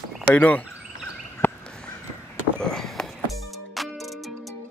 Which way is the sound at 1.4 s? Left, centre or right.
Left.